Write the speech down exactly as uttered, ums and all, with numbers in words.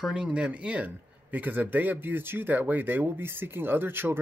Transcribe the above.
Turning them in, because if they abused you that way, they will be seeking other children.